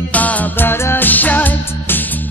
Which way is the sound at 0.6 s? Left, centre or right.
Left.